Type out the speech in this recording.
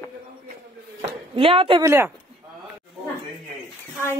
लिया ते भी लिया।